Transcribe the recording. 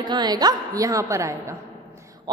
कहाँ आएगा, यहाँ पर आएगा।